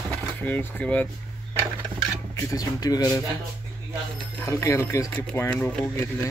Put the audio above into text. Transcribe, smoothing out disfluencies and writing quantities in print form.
फिर उसके बाद किसी चिमटी वगैरह से हल्के हल्के इसके पॉइंटों को घेर लें।